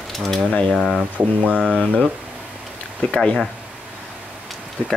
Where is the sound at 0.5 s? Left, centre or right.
Left.